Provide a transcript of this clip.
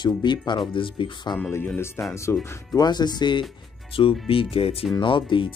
To be part of this big family, you understand? So do I say to be getting updates.